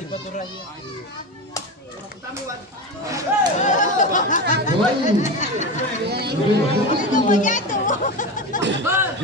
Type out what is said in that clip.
Poin.